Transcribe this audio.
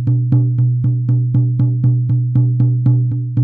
(no speech)